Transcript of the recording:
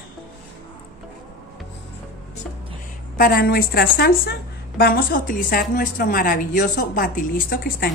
Para nuestra salsa vamos a utilizar nuestro maravilloso batilisto que está en